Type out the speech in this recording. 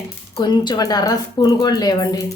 కొంచెం అంటే అర స్పూన్ కూడా లేవండి.